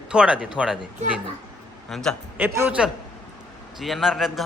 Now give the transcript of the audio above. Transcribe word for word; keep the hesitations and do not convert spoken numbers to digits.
थोडा दे, थोडा दे, दे दे. हं, जा. ए पिऊ, चल, तुझ्या नरड्यात घाल.